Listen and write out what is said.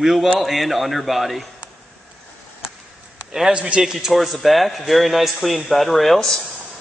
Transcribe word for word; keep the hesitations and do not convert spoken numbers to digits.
Wheel well and underbody. As we take you towards the back, very nice clean bed rails.